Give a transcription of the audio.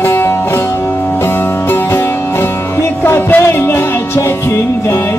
Dikkat eyle çekimde.